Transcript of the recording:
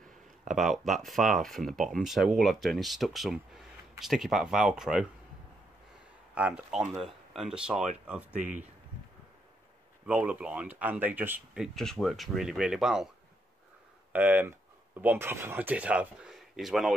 about that far from the bottom. So all I've done is stuck some StickyBatt Velcro and on the underside of the roller blind, and it just works really, really well. The one problem I did have is when I